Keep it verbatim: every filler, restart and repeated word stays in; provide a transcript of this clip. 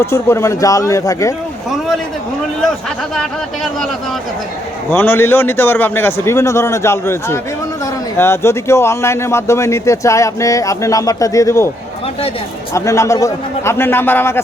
প্রচুর পরিমাণে জাল নিয়ে থাকে। ঘন নিলেও সাত হাজার আট হাজার টাকার জাল আছে আমার কাছে। ঘন নিলেও নিতে পারবে আপনার কাছে, বিভিন্ন ধরনের জাল রয়েছে। হ্যাঁ, বিভিন্ন ধরনের। আহ, যদি কেউ অনলাইনের মাধ্যমে নিতে চায়, আপনি আপনার নাম্বারটা দিয়ে দেবো। আমারটাই দেন। আপনার নাম্বার আপনার নাম্বার আমার কাছে।